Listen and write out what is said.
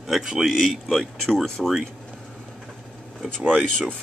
Actually ate like 2 or 3. That's why he's so